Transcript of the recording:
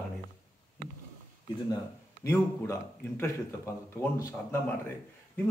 ಇದು. ಇದನ್ನು ನೀವು ಕೂಡ ಇಂಟ್ರೆಸ್ಟ್ ಇತ್ತಪ್ಪ ಅಂದ್ರೆ ತೊಗೊಂಡು ಸಾಧನೆ ಮಾಡಿರಿ. ನಿಮ್ಮ.